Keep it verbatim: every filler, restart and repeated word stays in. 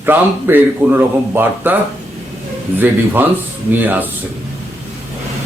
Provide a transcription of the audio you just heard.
ট্রাম্পের কোনো রকম বার্তা জেডি ভান্স নিয়ে আসছেন।